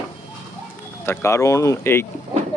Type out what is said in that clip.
তার কারণ এই।